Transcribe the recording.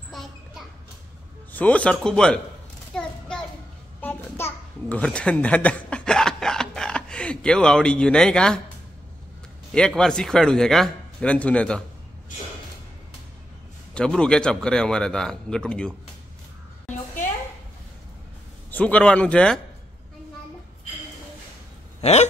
શું સરખું બોલ. ગોરધન દાદા. કેવું આવડી ગયું નહીં કા? એક વાર શીખવાડ્યું છે કા ગ્રંથુને તો. જબરું કેચઅપ કરે અમારે તો આ ગટુડિયું. શું કરવાનું છે? હે?